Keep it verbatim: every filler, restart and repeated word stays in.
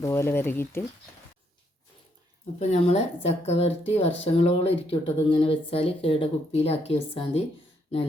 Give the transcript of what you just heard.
ഇതുപോലെ വിരകിയിട്ട്. അപ്പോൾ നമ്മൾ ചക്ക വരട്ടി വർഷങ്ങളോളം ഇരിക്കും കേട്ടോ. ഇതിങ്ങനെ വെച്ചാൽ കേട കുപ്പിയിലാക്കി വെച്ചാൽ മതി.